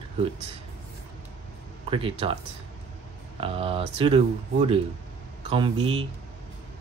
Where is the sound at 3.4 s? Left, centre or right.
Centre.